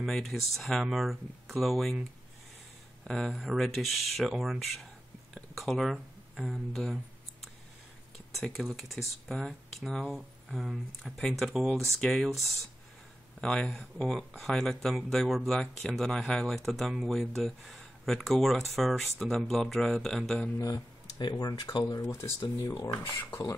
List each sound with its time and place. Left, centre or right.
0.0 s speech: centre
3.0 s speech: centre
8.5 s speech: centre
20.5 s speech: left
21.2 s speech: left
21.8 s speech: left